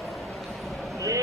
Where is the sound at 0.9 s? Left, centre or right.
Right.